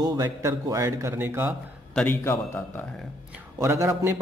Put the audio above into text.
Vector को add करने का तरीका बताता है। और अगर अपने